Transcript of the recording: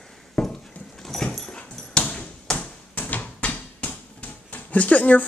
It's getting your